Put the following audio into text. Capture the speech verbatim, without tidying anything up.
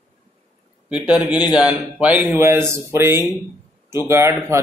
Peter Gilligan, while he was praying to God for.